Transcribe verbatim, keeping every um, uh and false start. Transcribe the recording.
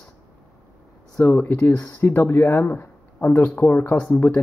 So it is C W M underscore custom boot.